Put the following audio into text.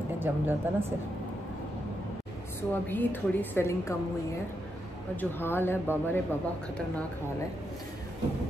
जम जाता ना सिर्फ। सो अभी थोड़ी स्वेलिंग कम हुई है और जो हाल है बाबा रे बाबा, ख़तरनाक हाल है।